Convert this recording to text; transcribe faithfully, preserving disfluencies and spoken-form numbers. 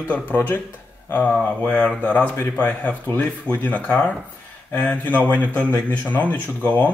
Project uh, where the Raspberry Pi have to live within a car, and you know, when you turn the ignition on, it should go on.